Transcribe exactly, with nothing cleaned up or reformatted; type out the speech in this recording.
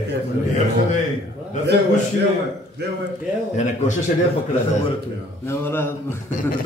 ډېر ښه دی. دا څه وشي؟ یعنی کوشش ډېر پکړه ده. نه ولا.